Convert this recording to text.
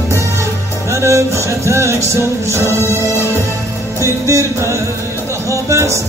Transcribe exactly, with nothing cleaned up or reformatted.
Bənövşə tək solmuşam, dindirmə daha bəs.